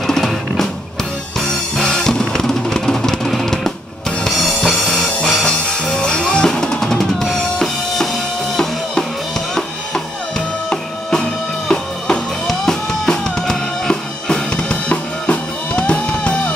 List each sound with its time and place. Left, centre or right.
0.0 s music: centre
5.4 s drum kit: centre
10.7 s drum kit: centre
12.4 s drum: centre